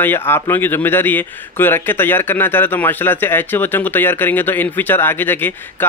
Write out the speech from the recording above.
ये आप लोगों की जिम्मेदारी है। कोई रख के तैयार करना चाह रहे तो माशाल्लाह से अच्छे बच्चों को तैयार करेंगे तो इन फ्यूचर आगे जाके।